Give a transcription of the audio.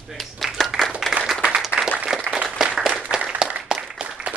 Thanks.